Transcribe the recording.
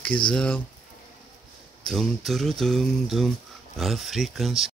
Зал. Тум-туру-дум-дум, африканский.